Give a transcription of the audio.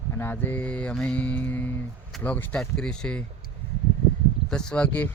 અને આજે અમે બ્લોગ સ્ટાર્ટ કર્યું છે 10 વાગે.